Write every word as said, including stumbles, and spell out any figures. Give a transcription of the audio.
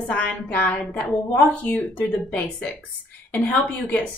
Design guide that will walk you through the basics and help you get